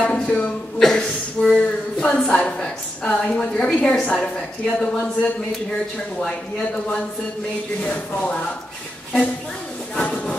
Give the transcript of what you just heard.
Happened to him were fun side effects. He went through every hair side effect. He had the ones that made your hair turn white. He had the ones that made your hair fall out. And finally he got the one.